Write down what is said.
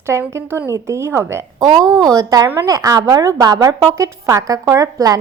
Time কিন্তু নিতেই হবে। ও, তার মানে আবারও বাবার পকেট ফাঁকা করার প্ল্যান।